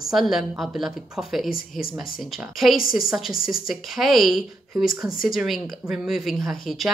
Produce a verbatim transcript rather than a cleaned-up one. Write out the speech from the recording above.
Wasallam, our beloved Prophet, is his messenger. Cases such as Sister K, who is considering removing her hijab.